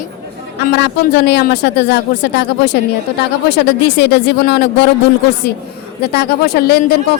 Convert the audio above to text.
আমার আপন জনেই আমার সাথে যা করছে টাকা পয়সা নিয়ে, তো টাকা পয়সাটা দিছে, এটা জীবনে অনেক বড় ভুল করছি যে টাকা পয়সার লেনদেন।